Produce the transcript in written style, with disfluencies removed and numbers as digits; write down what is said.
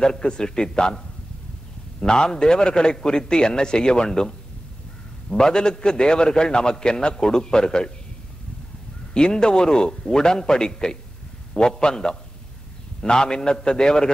எதற்கு சிருஷ்டித்தான், நாம் தேவர்களை குறித்து என்ன செய்ய வேண்டும், பதிலுக்கு தேவர்கள் நமக்கென்ன கொடுப்பர்கள், இந்த ஒரு உடன்படிக்கை, ஒப்பந்தம், நாம் இன்னத்த தேவர்கள்.